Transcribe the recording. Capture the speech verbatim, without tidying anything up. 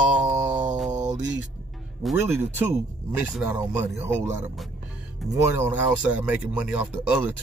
All these, really the two missing out on money, a whole lot of money. One on the outside making money off the other two.